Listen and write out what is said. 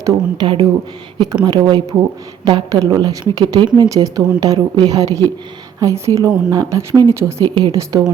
ఉంటాడు. ఇక మరోవైపు డాక్టర్లు లక్ష్మికి ట్రీట్మెంట్ చేస్తూ ఉంటారు. విహారి ఐసీయూలో ఉన్న లక్ష్మిని చూసి ఏడుస్తూ.